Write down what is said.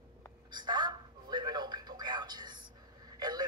Stop living on people's couches and living.